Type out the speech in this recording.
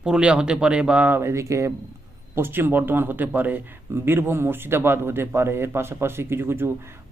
পুরুলিয়া হতে পারে বা এদিকে পশ্চিম বর্ধমান হতে পারে, বীরভূম, মুর্শিদাবাদ হতে পারে। এর পাশাপাশি কিছু কিছু